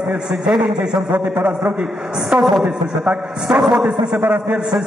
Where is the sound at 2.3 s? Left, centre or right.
Centre.